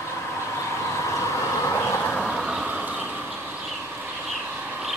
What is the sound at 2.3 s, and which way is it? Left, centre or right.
Vehicle, centre.